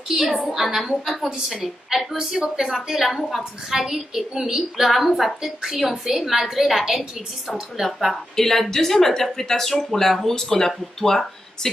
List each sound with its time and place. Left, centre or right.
0.1 s a woman's voice: centre
2.1 s a woman's voice: right
2.5 s a woman's voice: centre
8.1 s speech: centre